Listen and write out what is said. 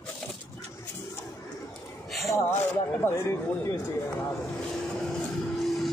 பொட்டி வச்சுக்கிறேன்.